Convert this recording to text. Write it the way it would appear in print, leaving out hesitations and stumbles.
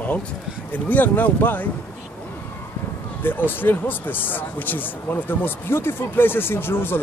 Mount, and we are now by the Austrian Hospice, which is one of the most beautiful places in Jerusalem.